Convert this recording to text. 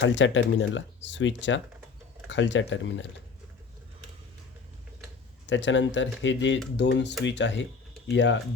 खालच्या टर्मिनलला, स्विचच्या खालच्या टर्मिनल. त्याच्यानंतर हे जे दोन स्विच आहे या.